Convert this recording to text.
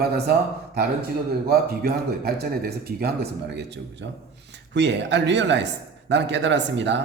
받아서 다른 지도들과 비교한 것, 발전에 대해서 비교한 것을 말하겠죠. 그죠? 후에 I realized, 나는 깨달았습니다.